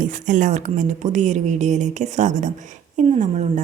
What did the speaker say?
എല്ലാവർക്കും എന്റെ പുതിയൊരു വീഡിയോയിലേക്ക് സ്വാഗതം. ഇന്ന് നമ്മൾ